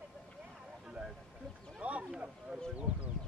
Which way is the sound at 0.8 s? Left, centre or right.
Centre.